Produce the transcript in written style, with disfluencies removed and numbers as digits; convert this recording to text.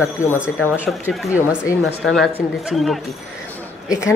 জাতীয় মাছ, এটা আমার সবচেয়ে প্রিয় মাছ। এই মাছটা না চিনলে চিনব কি? এখানে।